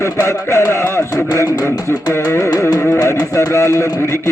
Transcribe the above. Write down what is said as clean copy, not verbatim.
పక్కల శుభ్రంగుంచుకో. పరిసరాల్లో మురికి.